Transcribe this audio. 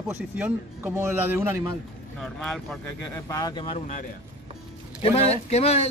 Posición como la de un animal. Normal, porque hay que para quemar un área. Quema.